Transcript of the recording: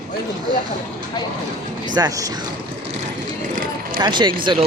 Güzel. Her şey güzel.